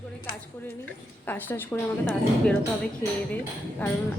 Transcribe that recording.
করে কাজ করে নিই, কাজ টাজ করে আমাকে তাড়াতাড়ি বেরোতে হবে খেয়ে দিয়ে, কারণ।